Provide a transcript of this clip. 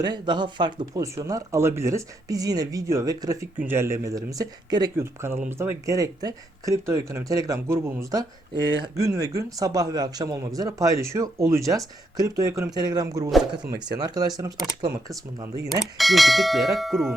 Daha farklı pozisyonlar alabiliriz. Biz yine video ve grafik güncellemelerimizi gerek YouTube kanalımızda ve gerek de Kripto Ekonomi Telegram grubumuzda gün ve gün sabah ve akşam olmak üzere paylaşıyor olacağız. Kripto Ekonomi Telegram grubumuza katılmak isteyen arkadaşlarımız açıklama kısmından da yine linki tıklayarak grubumuza